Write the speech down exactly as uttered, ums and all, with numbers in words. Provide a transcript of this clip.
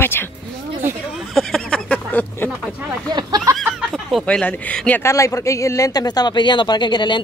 Pacha. Una pachada quiero. Ni a Carla, ¿y por qué el lente me estaba pidiendo? ¿Para qué quiere lente?